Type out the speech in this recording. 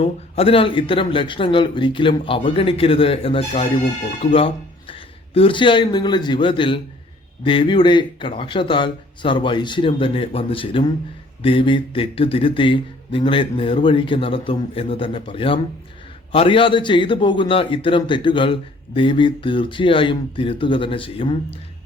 അതിനാൽ ഇത്തരം ലക്ഷണങ്ങൾ ഒരിക്കലും അവഗണിക്കരുത് എന്ന കാര്യവും ഓർക്കുക. തീർച്ചയായും നിങ്ങളുടെ ജീവിതത്തിൽ ദേവിയുടെ കടാക്ഷത്താൽ സർവ ഐശ്വര്യം തന്നെ വന്നു ചേരും. ദേവി തെറ്റ് തിരുത്തി നിങ്ങളെ നേർവഴിക്ക് നടത്തും എന്ന് തന്നെ പറയാം. അറിയാതെ ചെയ്തു പോകുന്ന ഇത്തരം തെറ്റുകൾ ദേവി തീർച്ചയായും തിരുത്തുക തന്നെ ചെയ്യും.